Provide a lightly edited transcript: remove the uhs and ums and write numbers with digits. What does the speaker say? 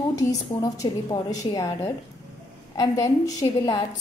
2 teaspoons of chili powder she added, and then she will add